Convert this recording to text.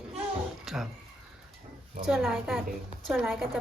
ครับ ส่วนหลายก็จะ